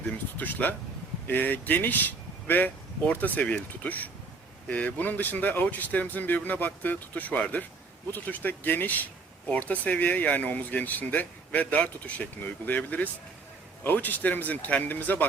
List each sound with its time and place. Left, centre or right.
0.3 s speech: left